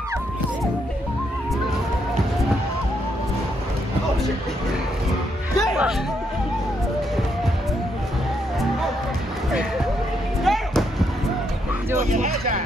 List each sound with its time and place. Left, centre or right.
5.6 s music: centre
10.4 s a sound: centre
12.0 s speech: right